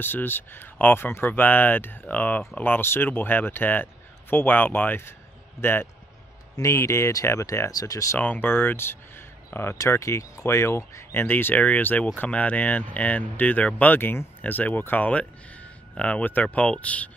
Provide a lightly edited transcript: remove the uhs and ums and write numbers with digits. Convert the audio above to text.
Often provide a lot of suitable habitat for wildlife that need edge habitat, such as songbirds, turkey, quail. In these areas they will come out in and do their bugging, as they will call it, with their poults.